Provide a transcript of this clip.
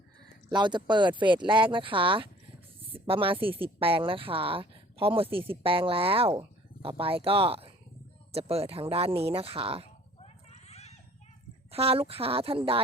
เราจะเปิดเฟสแรกนะคะ ประมาณ 40 แปลงนะคะ พอหมด 40 แปลงแล้ว ต่อไปก็จะเปิดทางด้านนี้นะคะ ถ้าลูกค้าท่านใด